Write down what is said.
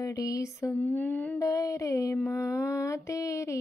बड़ी सुंदर माँ तेरी।